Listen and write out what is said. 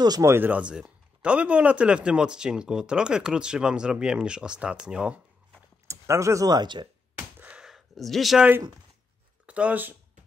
Cóż, moi drodzy, to by było na tyle w tym odcinku. Trochę krótszy wam zrobiłem niż ostatnio. Także słuchajcie. Dzisiaj ktoś.